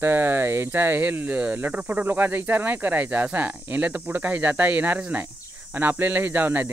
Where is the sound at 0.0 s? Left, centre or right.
Right.